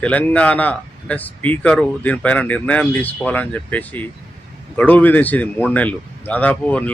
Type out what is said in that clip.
తెలంగాణ అంటే స్పీకరు దీనిపైన నిర్ణయం తీసుకోవాలని చెప్పేసి గడువు విధించింది 3 నెలలు. దాదాపు.